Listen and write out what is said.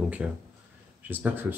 Donc j'espère que